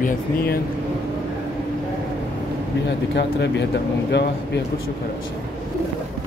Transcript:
بيها اثنين، بيها دكاترة، بيها درمونجاه، بيها كل شيء وكل شيء.